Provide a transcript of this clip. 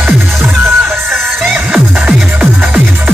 (no speech)